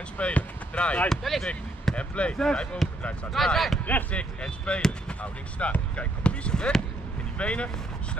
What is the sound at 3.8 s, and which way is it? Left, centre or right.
Speech, left.